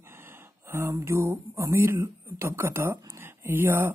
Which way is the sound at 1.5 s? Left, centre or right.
Right.